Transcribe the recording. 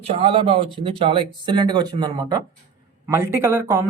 చాలా బాగా వచ్చింది, చాలా ఎక్సలెంట్ గా వచ్చింది అనమాట. Multi colour combination.